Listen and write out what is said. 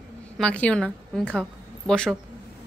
মাখিও না, তুমি খাও, বসো।